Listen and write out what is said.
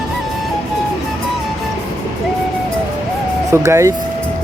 So guys,